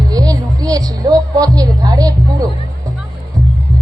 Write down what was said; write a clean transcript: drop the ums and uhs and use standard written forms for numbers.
লুটিয়েছিল পথের ধারে পুরো।